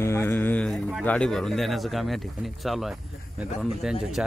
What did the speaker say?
गाडी भरून देण्याचं काम या ठिकाणी चालू आहे मित्रांनो. त्यांच्या चार.